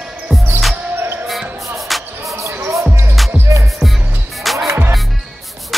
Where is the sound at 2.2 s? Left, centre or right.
Right.